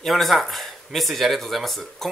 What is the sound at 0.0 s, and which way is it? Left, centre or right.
Speech, centre.